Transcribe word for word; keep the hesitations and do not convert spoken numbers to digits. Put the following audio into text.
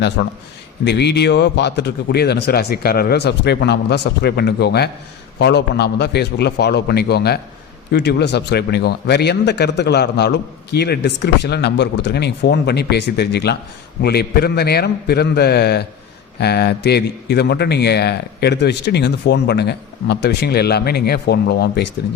தான் சொல்லணும். இந்த வீடியோவை பார்த்துட்டு இருக்கக்கூடிய தனுசு ராசிக்காரர்கள் சப்ஸ்கிரைப் பண்ணாமல் இருந்தால் சப்ஸ்கிரைப் பண்ணிக்கோங்க. ஃபாலோ பண்ணாமல் இருந்தால் ஃபேஸ்புக்கில் ஃபாலோ பண்ணிக்கோங்க, யூடியூப்பில் சப்ஸ்கிரைப் பண்ணிக்கோங்க. வேறு எந்த கருத்துக்களாக இருந்தாலும் கீழே டிஸ்கிரிப்ஷனில் நம்பர் கொடுத்துருங்க, நீங்கள் ஃபோன் பண்ணி பேசி தெரிஞ்சுக்கலாம். உங்களுடைய பிறந்த நேரம், பிறந்த தேதி, இதை மட்டும் நீங்கள் எடுத்து வச்சுட்டு நீங்கள் வந்து ஃபோன் பண்ணுங்கள். மற்ற விஷயங்கள் எல்லாமே நீங்கள் ஃபோன் மூலமாக பேசி தெரிஞ்சு.